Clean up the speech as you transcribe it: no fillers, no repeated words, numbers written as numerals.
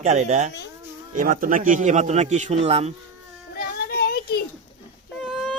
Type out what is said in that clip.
কার এটা? এইমাত্র না কি শুনলাম।